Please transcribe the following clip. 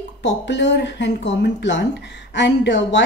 Popular and common plant, and why